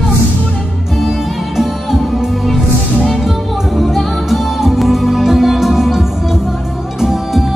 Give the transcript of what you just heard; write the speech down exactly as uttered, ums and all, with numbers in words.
Por entero, y en secreto murmuramos, nada nos ha separado.